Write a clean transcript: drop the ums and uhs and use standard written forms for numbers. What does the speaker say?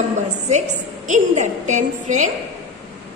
Number 6 in the 10 frame.